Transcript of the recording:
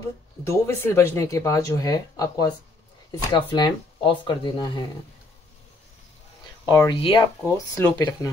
2 whistle बजने के बाद जो है आपको इसका फ्लेम ऑफ कर देना है और ये आपको स्लो पे रखना।